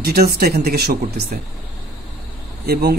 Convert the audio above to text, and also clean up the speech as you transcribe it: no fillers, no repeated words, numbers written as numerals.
ডিটেলসটা এখান থেকে শো করতেছে। এবং